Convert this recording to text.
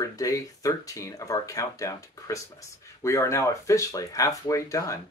For day 13 of our countdown to Christmas. We are now officially halfway done.